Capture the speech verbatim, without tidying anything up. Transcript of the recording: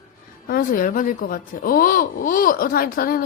하면서 열받을 것 같아. 오! 오! 어, 다니, 다니는.